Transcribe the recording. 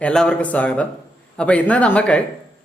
എല്ലാവർക്കും സ്വാഗതം. അപ്പോൾ ഇന്ന് നമുക്ക്